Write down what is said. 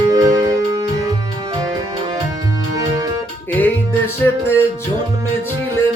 এই দেশেতে জন্মেছিলেন।